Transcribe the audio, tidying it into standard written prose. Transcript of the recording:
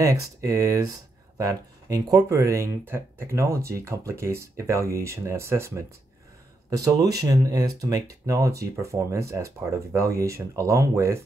Next is that incorporating technology complicates evaluation and assessment. The solution is to make technology performance as part of evaluation along with